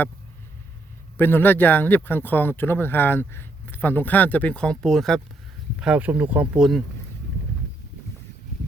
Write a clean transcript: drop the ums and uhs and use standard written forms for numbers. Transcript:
เป็นถนนลาดยางเลียบคันคลองชลประทาน ฝั่งตรงข้ามจะเป็นคลองปูนครับ พาชมดูคลองปูน